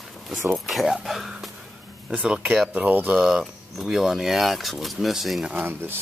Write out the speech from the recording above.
This little cap. This little cap that holds the wheel on the axle is missing on this.